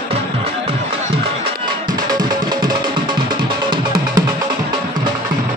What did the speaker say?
(no speech)